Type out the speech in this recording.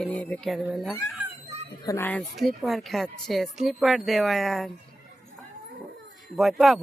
নিয়ে বিকেলবেলা। এখন আয়ান স্লিপার খাচ্ছে, স্লিপার দেও আয়ান। ভয় পাবো।